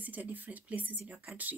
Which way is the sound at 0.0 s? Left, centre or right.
Right.